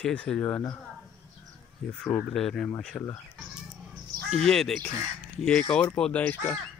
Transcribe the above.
अच्छे से जो है ना ये फ्रूट दे रहे हैं माशाल्लाह। ये देखें, ये एक और पौधा है इसका।